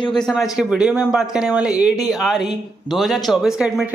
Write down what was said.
Education. आज के video में हम बात करने वाले ADRE 2024 का एडमिट।